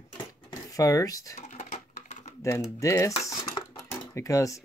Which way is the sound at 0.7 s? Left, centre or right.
Left.